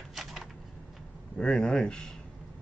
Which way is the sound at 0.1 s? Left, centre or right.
Centre.